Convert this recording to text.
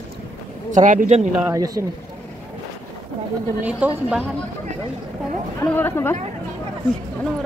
Sarado dyan, inaayos yun. Sarado dyan ito, simbahan. Anong oras na ba? Anong oras?